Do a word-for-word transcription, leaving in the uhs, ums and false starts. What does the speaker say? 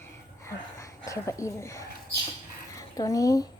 ครับเขียนว่าอิน ตัวนี้